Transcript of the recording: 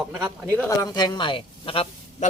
นะครับ อันนี้ก็กำลังแทงใหม่นะครับ